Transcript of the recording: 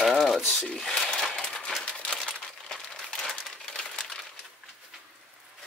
Let's see.